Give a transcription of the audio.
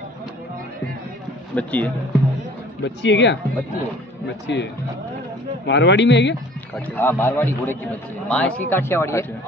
बच्ची है। बच्ची है क्या? बच्ची है। बच्ची है। मारवाड़ी में है क्या? हाँ, मारवाड़ी घोड़े की बच्ची है। माँ इसकी काठियावाड़ी है।